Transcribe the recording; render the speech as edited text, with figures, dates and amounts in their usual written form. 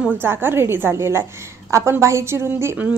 आकार रेडी झालेला आहे. आपण बाहीची रुंदी